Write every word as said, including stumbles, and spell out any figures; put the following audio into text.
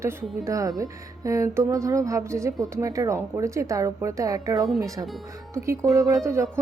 সুবিধা হবে। তোমরা ধরো ভাবছো যে প্রথমে একটা রং করেছি, তার উপরে তো একটা রং মেশাবো, তো কী করবে বলো তো, যখন।